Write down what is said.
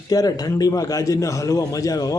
અત્યારે ઠંડીમાં ગાજરનો હલવો મજા આવે.